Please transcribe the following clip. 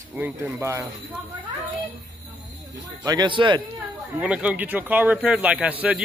Linked in bio. Like I said, you want to come get your car repaired? Like I said.